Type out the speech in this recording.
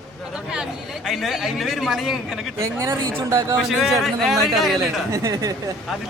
അതിന്റെ വരുമാനം എങ്ങനെ കിട്ടും? എങ്ങനെ റീച്ച് ഉണ്ടാക്കാം എന്ന് ചേട്ടന് നന്നായിട്ട് അറിയാലേ. അതിൽ.